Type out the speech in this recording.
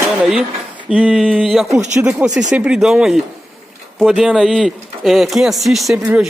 Aí e a curtida que vocês sempre dão aí. Podendo aí, quem assiste sempre meus